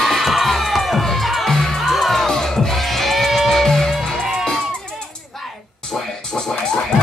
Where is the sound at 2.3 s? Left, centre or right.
Centre.